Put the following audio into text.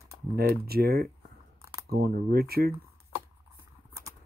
Ned Jarrett going to Richard.